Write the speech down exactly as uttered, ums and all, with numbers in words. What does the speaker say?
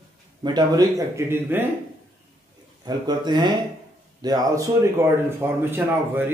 Metabolic activities में help करते हैं। They also required in formation of.